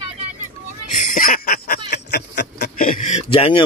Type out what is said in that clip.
Jangan.